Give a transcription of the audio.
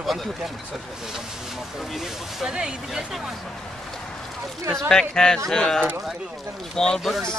This pack has small books.